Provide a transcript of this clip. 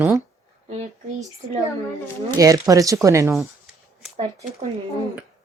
ఆయన క్రీస్తులో మనలను ఏర్పరచుకొనెను. పరచుకొనెను.